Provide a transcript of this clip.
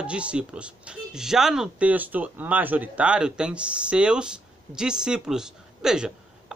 Discípulos. Já no texto majoritário tem seus discípulos. Veja,